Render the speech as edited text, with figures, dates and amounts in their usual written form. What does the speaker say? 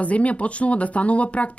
Земја почнува да станува практика.